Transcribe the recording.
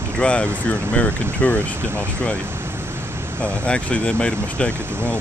To drive if you're an American tourist in Australia. Actually, they made a mistake at the rental.